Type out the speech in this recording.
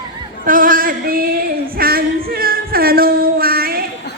สวัสดี ฉันชื่อสโนไวท์